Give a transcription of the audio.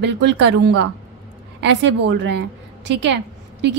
बिल्कुल करूँगा, ऐसे बोल रहे हैं, ठीक है। क्योंकि।